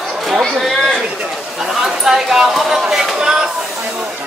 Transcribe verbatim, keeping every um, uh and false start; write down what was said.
反対側戻っていきます。